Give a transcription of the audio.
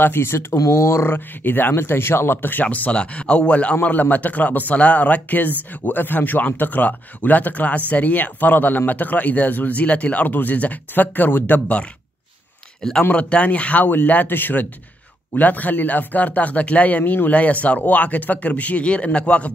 في 6 أمور إذا عملتها إن شاء الله بتخشع بالصلاة. أول أمر لما تقرأ بالصلاة ركز وافهم شو عم تقرأ، ولا تقرأ على السريع. فرضا لما تقرأ إذا زلزلت الأرض زلزال تفكر وتدبر. الأمر الثاني حاول لا تشرد ولا تخلي الأفكار تاخذك لا يمين ولا يسار، اوعك تفكر بشيء غير أنك واقف.